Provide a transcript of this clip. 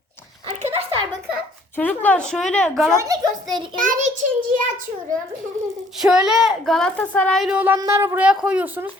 Arkadaşlar bakın. Çocuklar şöyle Şöyle göstereyim. Ben ikinciyi açıyorum. Şöyle Galatasaraylı olanları buraya koyuyorsunuz.